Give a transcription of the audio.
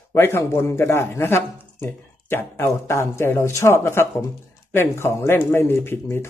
ไว้ข้างบนก็ได้นะครับนี่จัดเอาตามใจเราชอบนะครับผมเล่นของเล่นไม่มีผิดมี